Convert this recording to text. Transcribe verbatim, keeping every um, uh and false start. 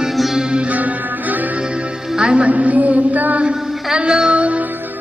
Ai man ta hello.